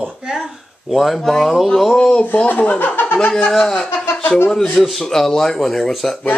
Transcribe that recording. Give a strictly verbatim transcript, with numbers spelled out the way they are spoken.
Yeah. Wine, wine bottles. Oh, bubbling. Look at that. So what is this uh, light one here? What's that? What